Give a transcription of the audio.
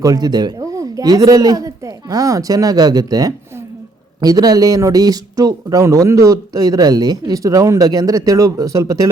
ಕೊಳ್ತಿದ್ದೇವೆ. ಇದರಲ್ಲಿ ಹಾಂ, ಚೆನ್ನಾಗಾಗುತ್ತೆ. ಇದರಲ್ಲಿ ನೋಡಿ, ಇಷ್ಟು ರೌಂಡ್ ಒಂದು ಇದರಲ್ಲಿ ಇಷ್ಟು ರೌಂಡಾಗಿ, ಅಂದರೆ ತೆಳು, ಸ್ವಲ್ಪ ತೆಳು.